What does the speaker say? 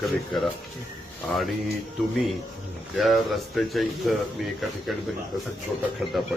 Collect करा आणि तुम्ही त्या रस्त्याच्या इथं मी एका ठिकाणी बघितलं, असं छोटा खड्डा.